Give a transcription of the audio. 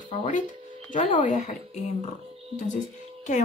Favorito. Yo lo voy a dejar en rojo. Entonces, ¿qué